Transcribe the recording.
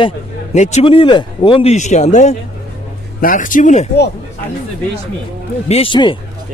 Nechi buni yili? 10 deyishganda. Narxichi buni? 5000. 5000.